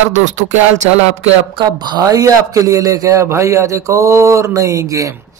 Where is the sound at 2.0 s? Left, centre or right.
Right.